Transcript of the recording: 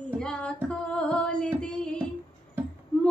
खोल दे।